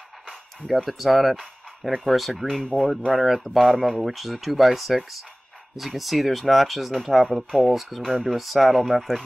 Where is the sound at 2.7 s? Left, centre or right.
Right.